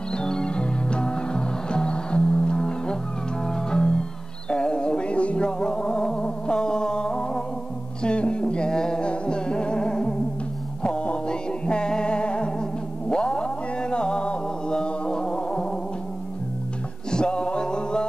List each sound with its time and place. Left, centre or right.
0.1 s music: centre
17.1 s music: centre